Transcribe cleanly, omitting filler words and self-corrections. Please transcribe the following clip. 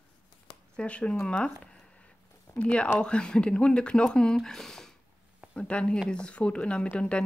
Sehr schön gemacht. Hier auch mit den Hundeknochen. Und dann hier dieses Foto in der Mitte und dann